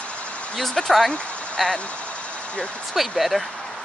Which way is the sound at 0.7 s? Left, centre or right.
Centre.